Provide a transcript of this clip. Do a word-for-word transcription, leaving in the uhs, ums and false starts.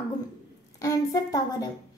ஆகும். ஆன்சர் தவறு.